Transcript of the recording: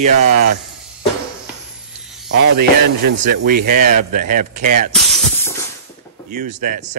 All the engines that we have that have cats use that